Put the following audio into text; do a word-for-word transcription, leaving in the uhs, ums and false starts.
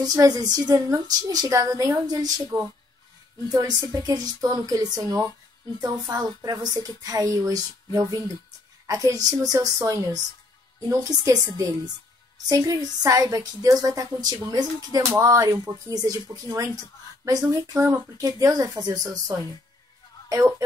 Ele tivesse desistido, ele não tinha chegado nem onde ele chegou. Então ele sempre acreditou no que ele sonhou. Então eu falo pra você que tá aí hoje me ouvindo, acredite nos seus sonhos e nunca esqueça deles. Sempre saiba que Deus vai estar contigo, mesmo que demore um pouquinho, seja um pouquinho lento, mas não reclama, porque Deus vai fazer o seu sonho. Eu,